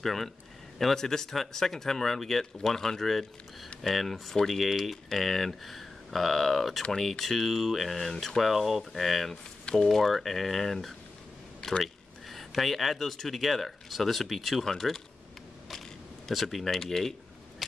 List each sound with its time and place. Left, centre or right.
0.0 s speech: centre
16.3 s speech: centre